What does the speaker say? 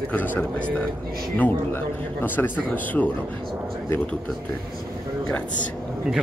Cosa sarebbe stato? Nulla, non sarei stato nessuno. Devo tutto a te. Grazie.